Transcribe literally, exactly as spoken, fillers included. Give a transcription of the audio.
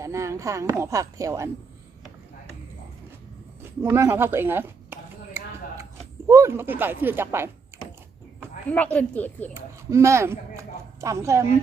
นางทางหอพักแถวอัน มันไม่หอพักตัวเองแล้ว พูดมาไกลๆคือจักไป มันบังเอิญเกิดขึ้น แม่ ต่ำแคม